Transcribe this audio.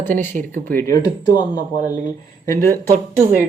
ശരിക്കും പേടി എടുത്തു വന്ന പോലെ, അല്ലെങ്കിൽ എന്റെ തൊട്ട് സൈഡ്.